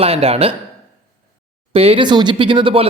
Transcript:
Plant ആണ്. പേര് സൂചിപ്പിക്കുന്നത് പോലെ.